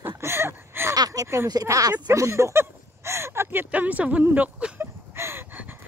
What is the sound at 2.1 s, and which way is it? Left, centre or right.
Speech, right.